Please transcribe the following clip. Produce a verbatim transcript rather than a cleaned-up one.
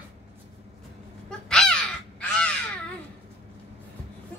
Ah! Ah!